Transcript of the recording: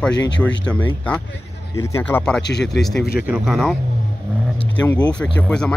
Com a gente hoje também, tá? Ele tem aquela Parati G3, tem vídeo aqui no canal. Tem um Golf aqui, a coisa mais